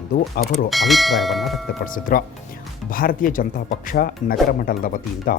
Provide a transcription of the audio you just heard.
ಎಂದು ಅವರು ಅಭಿಪ್ರಾಯವನ್ನು ವ್ಯಕ್ತಪಡಿಸಿದರು. ಭಾರತೀಯ ಜನತಾ ಪಕ್ಷ ನಗರ ಮಂಡಲದ ವತಿಯಿಂದ.